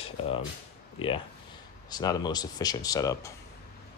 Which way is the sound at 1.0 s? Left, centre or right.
Centre.